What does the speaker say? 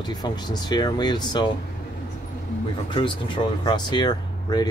Multifunction steering wheel, so we have a cruise control across here, radio.